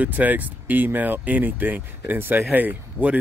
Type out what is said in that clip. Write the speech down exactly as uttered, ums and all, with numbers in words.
Text, email, anything, and say, hey, what is